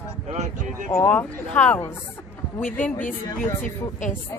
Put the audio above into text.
or house within this beautiful estate.